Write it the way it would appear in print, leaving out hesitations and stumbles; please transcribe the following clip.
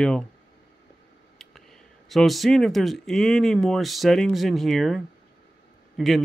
So seeing if there's any more settings in here. Again,